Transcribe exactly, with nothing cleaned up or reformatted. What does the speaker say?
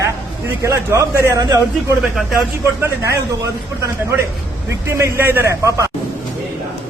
ಇದಕ್ಕೆಲ್ಲ ಜವಾಬ್ದಾರಿ ಯಾರು ಅಂದ್ರೆ ಅರ್ಜಿ ಕೊಡ್ಬೇಕಂತೆ. ಅರ್ಜಿ ಕೊಟ್ಮೇಲೆ ನ್ಯಾಯ ಒದಗಿಸ್ಬಿಡ್ತಾರಂತೆ. ನೋಡಿ, ವಿಕ್ಟಿಮ್ ಇಲ್ಲೇ ಇದ್ದಾರೆ ಪಾಪ.